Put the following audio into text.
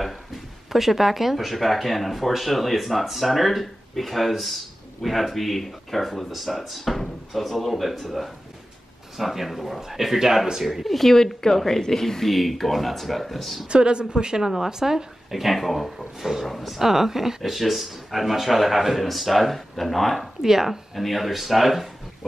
Push it back in? Push it back in. Unfortunately, it's not centered because we had to be careful of the studs. So it's a little bit to the, it's not the end of the world. If your dad was here, he would go crazy. He'd be going nuts about this. So it doesn't push in on the left side? It can't go further on this side. Oh, okay. It's just, I'd much rather have it in a stud than not. Yeah. And the other stud